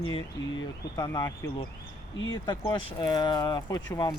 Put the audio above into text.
І кута нахилу. І також хочу вам.